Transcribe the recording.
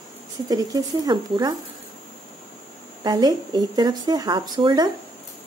इसी तरीके से हम पूरा पहले एक तरफ से हाफ शोल्डर।